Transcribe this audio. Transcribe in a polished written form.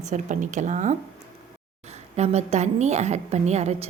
Transfer பண்ணிக்கலாம். நம்ம தண்ணி ஆட் பண்ணி அரைச்ச.